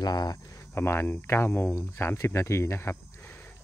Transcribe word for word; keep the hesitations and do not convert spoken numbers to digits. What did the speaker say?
ลาประมาณเก้าโมงสามสิบนาทีนะครับ